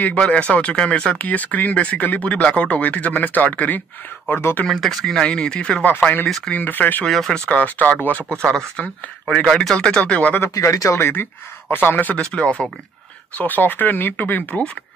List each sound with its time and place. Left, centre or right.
0.2 s speech: left
1.1 s speech: left
4.3 s speech: left
4.6 s speech: centre
4.9 s speech: centre
5.3 s speech: left
5.9 s speech: left
7.1 s speech: centre
7.3 s speech: left
8.5 s speech: left
9.3 s speech: centre
10.4 s speech: left
12.2 s speech: left
13.4 s speech: left